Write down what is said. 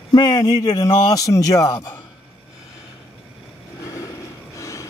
Man, he did an awesome job.